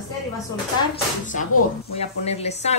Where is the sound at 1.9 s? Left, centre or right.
Centre.